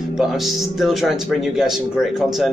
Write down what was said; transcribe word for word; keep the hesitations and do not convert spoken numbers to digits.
But I'm still trying to bring you guys some great content.